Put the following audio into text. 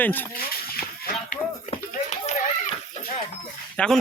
এখন।